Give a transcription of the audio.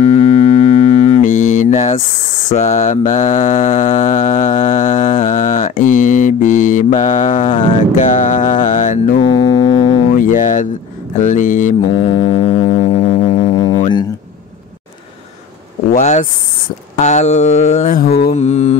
Minas sama'i bima kanu yadhlimun. Was'alhum.